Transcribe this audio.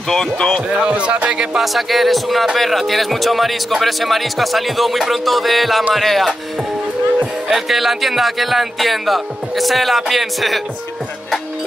Tonto. Pero ¿sabe qué pasa? Que eres una perra, tienes mucho marisco, pero ese marisco ha salido muy pronto de la marea. El que la entienda, que la entienda, que se la piense.